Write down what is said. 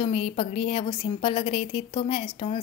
जो मेरी पगड़ी है वो सिंपल लग रही थी, तो मैं स्टोन।